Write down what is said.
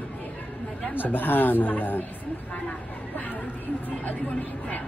Subxaan Allah. Mataqaanaa, waxaa intii adigoona xitaa.